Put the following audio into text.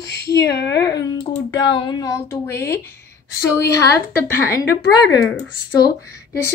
Here and go down all the way. So we have the Panda Brother. So this